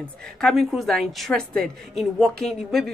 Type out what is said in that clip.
Cabin crews that are interested in working, maybe.